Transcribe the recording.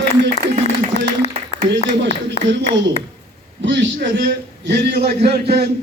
Beklediğimiz Sayın Belediye Başkanı Kerimoğlu, bu işleri yeni yıla girerken.